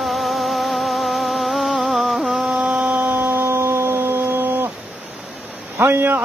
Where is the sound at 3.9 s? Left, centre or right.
Right.